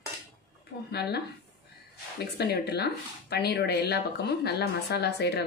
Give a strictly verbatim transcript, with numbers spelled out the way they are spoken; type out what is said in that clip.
இப்போ நல்லா மிக்ஸ் பண்ணி விட்டுடலாம். பன்னீரோட எல்லா பக்கமும் நல்லா மசாலா சேர்கிற.